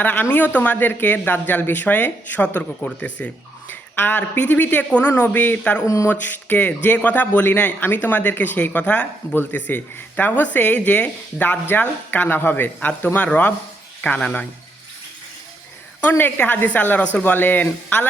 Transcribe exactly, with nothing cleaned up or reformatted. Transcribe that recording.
আর আমিও তোমাদেরকে দাজ্জাল বিষয়ে সতর্ক করতেছি। আর পৃথিবীতে কোনো নবী তার উম্মতকে যে কথা বলি নাই, আমি তোমাদেরকে সেই কথা বলতেছি। তা হচ্ছে এই যে দাজ্জাল কানা হবে আর তোমার রব কানা নয়। অন্য একটি হাদিস আল্লাহ রসুল বলেন, আল্লাহ।